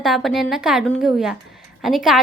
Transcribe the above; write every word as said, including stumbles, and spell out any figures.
आता आपण यांना काढून घेऊया आणि काढ.